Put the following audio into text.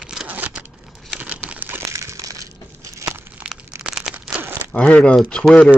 I heard Twitter.